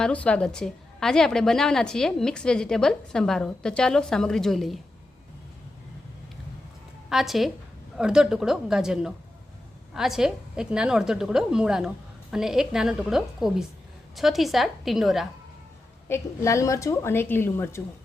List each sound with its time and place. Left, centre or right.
0.0 s a woman's voice: centre
7.1 s a woman's voice: centre
16.0 s a woman's voice: centre